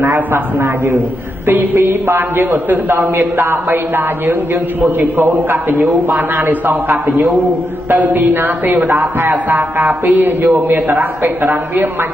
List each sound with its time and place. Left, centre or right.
0.0 s a man's voice: right